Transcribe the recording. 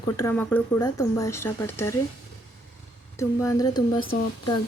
ಕೊಟ್ಟರೆ ಮಕ್ಕಳು ಕೂಡ ತುಂಬ ಇಷ್ಟಪಡ್ತಾರೆ. ತುಂಬ ಅಂದರೆ ತುಂಬ ಸಾಫ್ಟಾಗಿ.